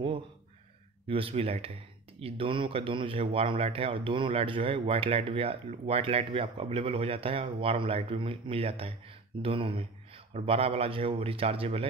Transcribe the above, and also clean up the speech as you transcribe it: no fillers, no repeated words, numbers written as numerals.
वो USB light है। ये दोनों का दोनों जो है वार्म लाइट है और दोनों लाइट जो है वाइट लाइट भी आपको अवेलेबल हो जाता है और वार्म लाइट भी मिल जाता है दोनों में। और बड़ा वाला जो है वो रिचार्जेबल है।